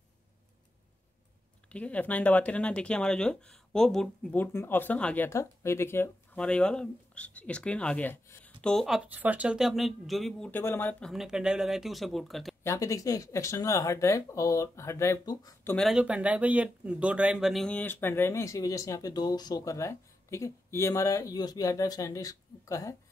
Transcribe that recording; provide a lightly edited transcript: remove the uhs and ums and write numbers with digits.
ठीक है, F9 दबाते रहना। देखिए हमारा जो है वो बूट ऑप्शन आ गया था। वही देखिए हमारा ये वाला स्क्रीन आ गया है। तो अब फर्स्ट चलते हैं अपने जो भी बूटेबल हमारे हमने पेन ड्राइव लगाई थी उसे बूट करते हैं। यहाँ पे देखिए external hard drive और हार्ड ड्राइव 2। तो मेरा जो पेन ड्राइव है ये दो ड्राइव बनी हुई है इस पेन ड्राइव में, इसी वजह से यहाँ पे दो शो कर रहा है। ठीक है, ये हमारा USB hard drive SanDisk का है।